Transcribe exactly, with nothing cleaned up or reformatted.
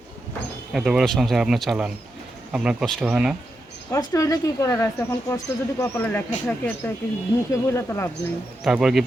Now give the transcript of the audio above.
এত বড় সংসার আপনি চালান, আপনার কষ্ট হয় না? কষ্ট হইলে কি করার আছে, এখন কষ্ট যদি কপালে লেখা থাকে তো কি মুখে বলে তো লাভ নেই। তারপর কি?